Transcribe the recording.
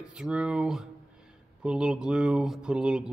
Through, put a little glue, put a little glue.